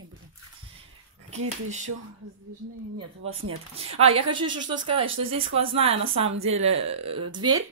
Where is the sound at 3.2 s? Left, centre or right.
Right.